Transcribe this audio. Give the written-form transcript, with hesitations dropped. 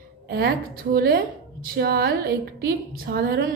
এক থলে চাল একটি সাধারণ।